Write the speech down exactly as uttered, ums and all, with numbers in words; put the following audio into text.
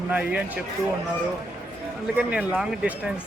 ఉన్నాయి అని చెప్తూ ఉన్నారు. అందుకని నేను లాంగ్ డిస్టెన్స్.